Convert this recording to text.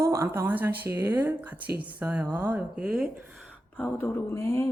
안방 화장실 같이 있어요. 여기 파우더룸에.